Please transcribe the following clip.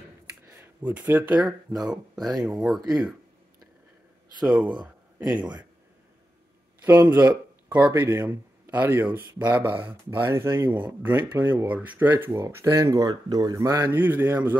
Would fit there? No, that ain't gonna work either. So anyway, thumbs up, carpe diem, adios, bye-bye, buy anything you want, drink plenty of water, stretch, walk, stand guard at the door of your mind, use the Amazon.